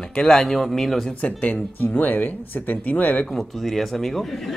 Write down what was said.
En aquel año, 1979, 79, como tú dirías, amigo.